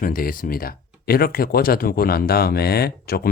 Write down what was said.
되겠습니다. 이렇게 꽂아두고 난 다음에 조금